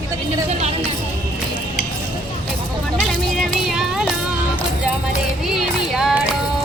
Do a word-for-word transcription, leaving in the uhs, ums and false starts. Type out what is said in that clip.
కొండల మీద వియాలో, బుజ్జమ్మదేవి వియాలో.